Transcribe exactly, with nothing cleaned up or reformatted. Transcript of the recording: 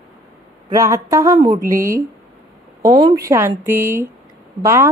प्रातः मुरली। ओम शांति। बाप।